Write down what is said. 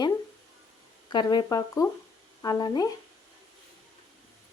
కరివేపాకు, అలానే.